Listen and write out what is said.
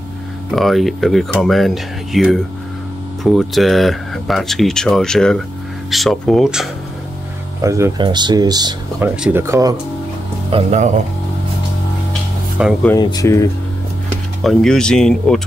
I recommend you put a battery charger support. As you can see, it's connected to the car, and now I'm using auto.